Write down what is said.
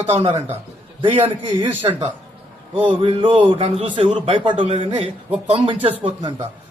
ఉన్నారంట. దెయ్యానికి ఈర్ష్య అంట. ఓ వీళ్ళు నన్ను చూస్తే ఎవరు భయపడడం లేదని ఒక కొమ్మ మించేసిపోతుందంట.